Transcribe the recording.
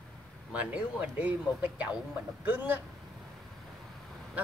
Mà nếu mà đi một cái chậu mà nó cứng á, nó.